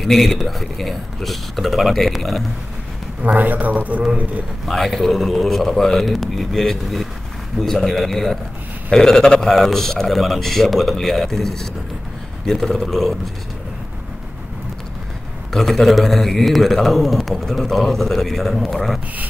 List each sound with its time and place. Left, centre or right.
0.0 s a man's voice: centre
3.2 s a man's voice: right
4.6 s a man's voice: centre
15.5 s a man's voice: centre